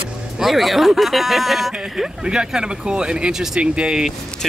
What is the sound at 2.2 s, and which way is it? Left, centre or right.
Speech, centre.